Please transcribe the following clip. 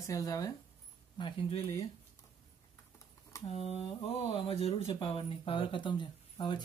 Cells આવે, નાખીને જોઈ લઈએ. ઓ, આમાં જરૂર છે પાવરની, પાવર ખતમ છે, પાવર.